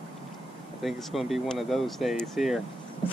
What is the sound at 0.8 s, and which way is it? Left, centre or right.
Speech, centre.